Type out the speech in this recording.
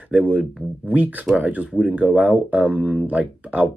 There were weeks where I just wouldn't go out, like out.